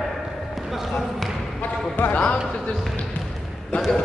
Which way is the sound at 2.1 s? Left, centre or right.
Left.